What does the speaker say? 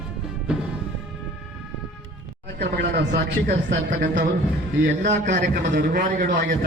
ಕಾರ್ಯಕ್ರಮಗಳನ್ನು ಸಾಕ್ಷೀಕರಿಸ್ತಾ ಇರ್ತಕ್ಕಂಥವರು, ಈ ಎಲ್ಲಾ ಕಾರ್ಯಕ್ರಮದ ರೂವಾರಿಗಳು ಆಗಿರ್ತಕ್ಕಂಥ.